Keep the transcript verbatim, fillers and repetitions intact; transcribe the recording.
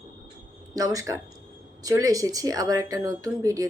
নমস্কার, চলে এসেছি আবার একটা নতুন ভিডিও।